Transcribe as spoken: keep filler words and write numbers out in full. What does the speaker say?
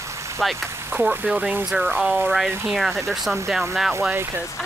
Like court buildings are all right in here. I think there's some down that way because I